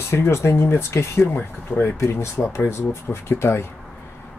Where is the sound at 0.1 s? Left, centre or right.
Left.